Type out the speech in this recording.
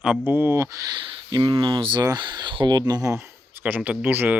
Або іменно за холодного, скажімо так, дуже.